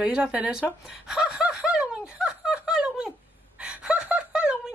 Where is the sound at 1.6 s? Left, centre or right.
Centre.